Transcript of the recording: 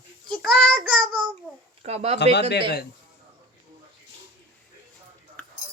Chicken ಕಬಾಬ್. ಕಬಾಬ್ ಕಬಾಬ್ ಬೇಕಂತೆ. ಬೇಕು.